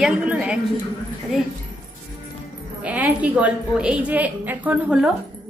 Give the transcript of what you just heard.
সিরিয়ালগুলোর একই, আরে একই গল্প। এই যে এখন হলো।